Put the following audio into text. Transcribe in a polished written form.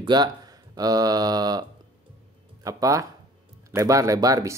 Juga lebar-lebar bisa.